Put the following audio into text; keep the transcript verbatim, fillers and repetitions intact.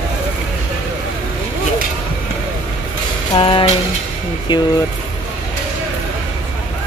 Hi, ang cute.